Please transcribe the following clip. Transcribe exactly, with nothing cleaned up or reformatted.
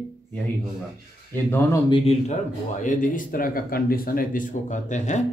यही होगा। ये दोनों मिडिल टर्म हुआ। यदि इस तरह का कंडीशन है तो इसको कहते हैं।